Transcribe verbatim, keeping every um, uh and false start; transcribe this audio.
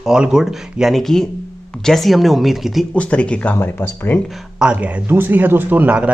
All good, यानी कि जैसी हमने उम्मीद की थी उस तरीके का हमारे पास प्रिंट आ गया है। दूसरी है दोस्तों नागराज।